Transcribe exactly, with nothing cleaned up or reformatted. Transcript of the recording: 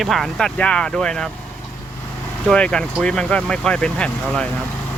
ผ่านตัดหญ้าด้วยนะครับ ช่วยกันคุยมันก็ไม่ค่อยเป็นแผ่นเท่าไหร่นะครับ